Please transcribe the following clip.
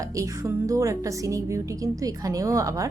এই সুন্দর একটা সিনিক বিউটি কিন্তু এখানেও আবার।